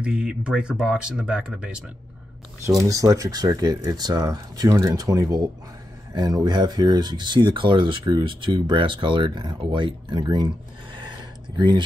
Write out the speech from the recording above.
The breaker box in the back of the basement. So in this electric circuit, it's 220 volt, and what we have here is you can see the color of the screws, two brass colored, a white and a green. The green is